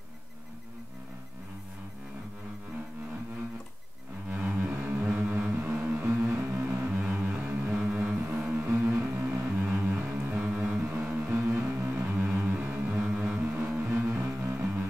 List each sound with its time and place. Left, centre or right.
4.3 s cello: right
5.1 s music: right
6.0 s music: right
6.6 s music: right
8.6 s music: right
9.0 s music: right
13.8 s music: right